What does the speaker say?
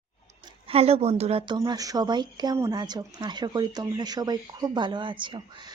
Hello বন্ধুরা, তোমরা সবাই কেমন আছো? আশা করি তোমরা সবাই খুব ভালো আছো।